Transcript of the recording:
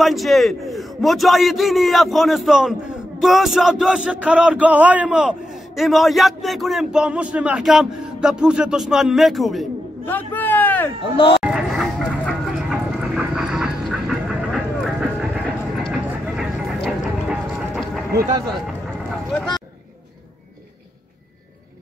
پنجشیر، مجاهدین افغانستان، دوشا دوش قرارگاه های ما حمایت می‌کنیم، با مشت محکم در پوست دشمن میکوبیم. تکبیر! الله.